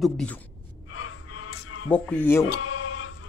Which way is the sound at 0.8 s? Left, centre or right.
Left.